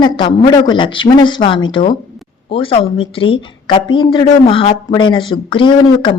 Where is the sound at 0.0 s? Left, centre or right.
Centre.